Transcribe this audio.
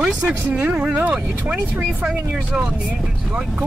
Sexy no, you're 23 fucking years old and you just like go.